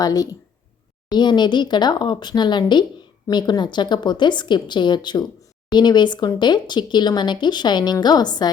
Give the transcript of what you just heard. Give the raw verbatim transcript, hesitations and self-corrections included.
నెయ్యి అనేది ఇక్కడ ఆప్షనల్ అండి, మీకు నచ్చకపోతే స్కిప్ చేయొచ్చు. నెయ్యిని వేసుకుంటే చిక్కీలు మనకి షైనింగ్గా వస్తాయి.